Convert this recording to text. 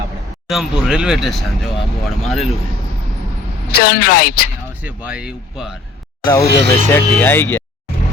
આપણે Udhampur railway station, જો આ બોર્ડ મારેલું છે. Turn right. આવશે ભાઈ ઉપર. આવું છે ભાઈ, શેઠી આવી ગયા.